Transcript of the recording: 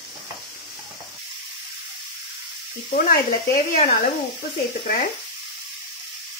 இப்போ நான் இதில் தேவையான அளவு உப்பு சேர்த்துக்கிறேன்.